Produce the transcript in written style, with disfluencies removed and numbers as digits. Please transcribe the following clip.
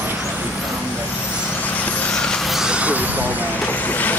We found that the fall down.